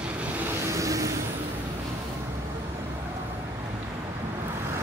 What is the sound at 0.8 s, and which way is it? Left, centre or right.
Vehicle, right.